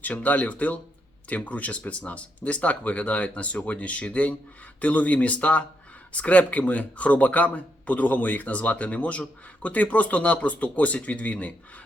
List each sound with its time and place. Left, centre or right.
0.0 s speech: left